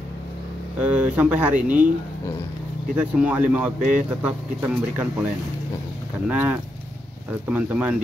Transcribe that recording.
Sampai hari ini kita semua 5 OP tetap kita memberikan pelayanan karena teman-teman.